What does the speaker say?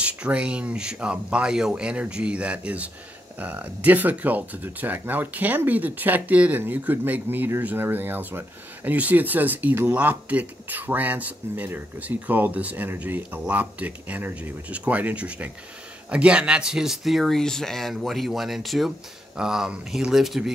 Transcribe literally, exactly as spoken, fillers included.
Strange uh, bioenergy that is uh, difficult to detect. Now, it can be detected, and you could make meters and everything else, but and you see it says eloptic transmitter, because he called this energy eloptic energy, which is quite interesting. Again, that's his theories and what he went into. Um, he lived to be